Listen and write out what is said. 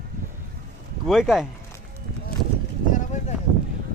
वय काय?